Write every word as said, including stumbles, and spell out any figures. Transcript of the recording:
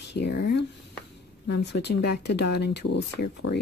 Here. I'm switching back to dotting tools here for you.